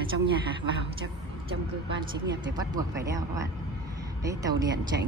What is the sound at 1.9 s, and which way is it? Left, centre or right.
Speech, centre.